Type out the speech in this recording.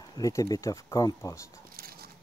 Little bit of compost.